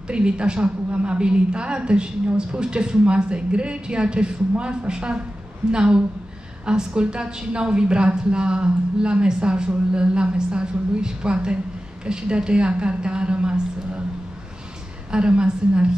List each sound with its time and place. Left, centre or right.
0.1 s a woman's voice: right
15.0 s a woman's voice: right